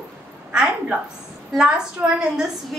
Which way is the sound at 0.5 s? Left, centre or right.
Centre.